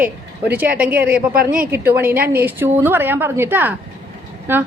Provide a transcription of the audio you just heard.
ഒരു ചേട്ടൻ കയറിയപ്പോ പറഞ്ഞേ കിട്ടുമണീനെ അന്വേഷിച്ചു എന്ന് പറയാൻ പറഞ്ഞിട്ടാ. ആ.